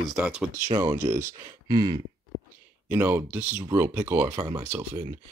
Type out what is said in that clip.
That's what the challenge is. You know, this is a real pickle I find myself in.